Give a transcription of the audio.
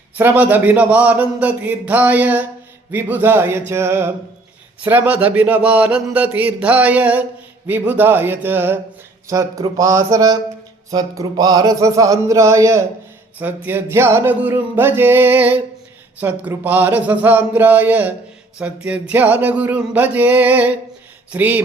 శ్రమదభినవానందతీర్థాయ విబుధాయ చ. శ్రమదభినవానందతీర్థాయ విబుధాయ చ. సత్కృపారససాంద్రాయ సత్యధ్యాన గురుం భజే. సత్కృపారససాంద్రాయ సత్యధ్యాన గురుం భజే. శ్రీ.